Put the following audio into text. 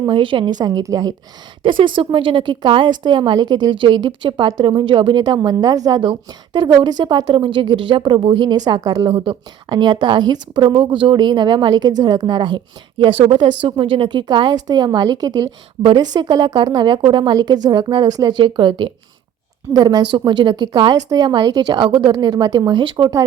महेश यांनी सांगितले आहेत. तसेच सुख म्हणजे नक्की काय असतं या मालिकेतील जयदीपचे पात्र म्हणजे अभिनेता मंदार जाधव, तर गौरीचे पात्र म्हणजे गिरिजा प्रभू हिने साकारलं होतं आणि आता हीच प्रमुख जोडी नव्या मालिकेत झळकणार आहे. यासोबतच सुख म्हणजे नक्की काय असतं या मालिकेतील बरेचसे कलाकार नव्या कोऱ्या मालिकेत झळकणार असल्याचे कळते. दरम्यान सुख म्हणजे नक्की काय असतं या मालिकेच्या अगोदर निर्माते महेश कोठारे.